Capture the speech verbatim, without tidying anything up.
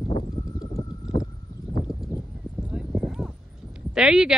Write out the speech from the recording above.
There you go.